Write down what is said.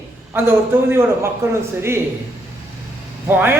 அந்த ஒரு தொகுதியோட மக்களும் சரி.